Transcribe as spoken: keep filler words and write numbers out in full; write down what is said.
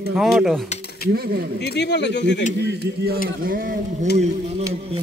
ହଁ ତ। ଦିଦି ବୋଲେ ଜଲ୍ଦି ଦେଖ। যেতিয়া গৰম হৈ মানৱ।